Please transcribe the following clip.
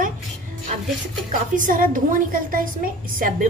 आप देख सकते हैं काफी सारा धुआं निकलता है इसमें। इससे आप।